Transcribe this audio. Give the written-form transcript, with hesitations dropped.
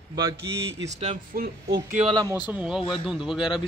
बाकी इस time full okay वाला मौसम हुआ हुआ है, धुंध वगैरह भी।